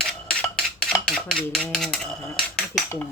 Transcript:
มันก็พอดีแล้วนะคะเนาะ เฮาสิปรุง